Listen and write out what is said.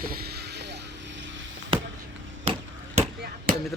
तर मित्र.